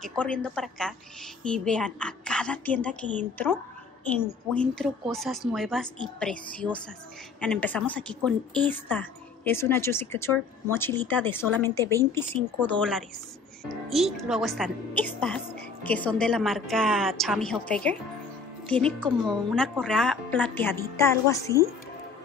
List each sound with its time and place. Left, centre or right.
0.2 s a woman's voice: centre
4.2 s a woman's voice: centre
13.9 s a woman's voice: centre